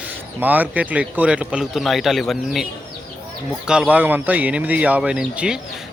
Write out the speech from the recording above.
మార్కెట్లో ఎక్కువ రేట్లు పలుకుతున్న ఐటాలు ఇవన్నీ. ముక్కాలు భాగం అంతా 850 నుంచి.